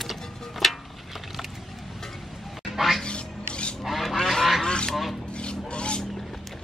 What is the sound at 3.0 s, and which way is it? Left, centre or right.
Music, left.